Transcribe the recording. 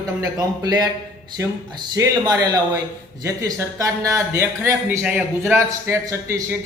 તમને complete seal મારેલા હોય, જેથી સરકારના દેખરેખ નીચે અહીંયા ગુજરાત સ્ટેટ સર્ટી સીડ.